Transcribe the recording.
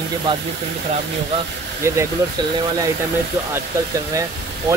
के बाद भी प्रिंट ख़राब नहीं होगा। ये रेगुलर चलने वाले आइटम है जो आजकल चल रहे हैं। ऑल।